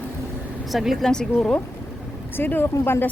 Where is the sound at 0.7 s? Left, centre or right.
Centre.